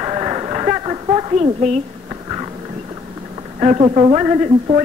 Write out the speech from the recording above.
Start with 14, please. Okay, for 140.